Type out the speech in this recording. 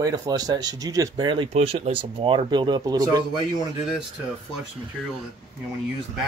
Way to flush that, should you just barely push it, let some water build up a little bit? So the way you want to do this to flush the material that, you know, when you use the